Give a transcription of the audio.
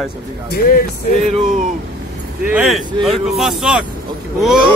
Obrigado. Terceiro. Aí, barulho pro Paçoca.